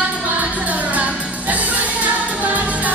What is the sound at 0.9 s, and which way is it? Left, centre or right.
Music, right.